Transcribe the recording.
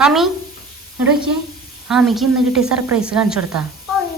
ആമി ഇങ്ങോട്ട് നോക്കിയേ. ആമിക്ക് ഇന്ന് കിട്ടിയ സർപ്രൈസ് കാണിച്ചു കൊടുത്താ.